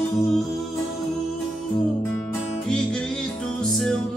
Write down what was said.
E grito seu